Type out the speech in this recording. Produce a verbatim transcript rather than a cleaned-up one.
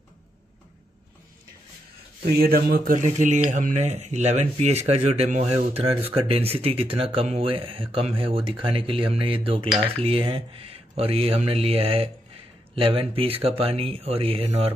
तो ये डेमो करने के लिए हमने ग्यारह पीएच का जो डेमो है उतना उसका डेंसिटी कितना कम हुए कम है वो दिखाने के लिए हमने ये दो ग्लास लिए हैं और ये हमने लिया है ग्यारह पीएच का पानी और ये है नॉर्मल।